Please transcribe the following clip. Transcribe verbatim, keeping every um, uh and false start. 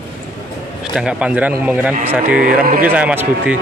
Sudah nggak panjeran, kemungkinan bisa dirembuki sama Mas Budi.